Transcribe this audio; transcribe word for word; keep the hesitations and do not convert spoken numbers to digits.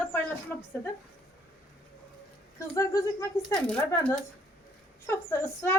Paylaşmak istedim. Kızlar gözükmek istemiyorlar. Ben de çok da ısrar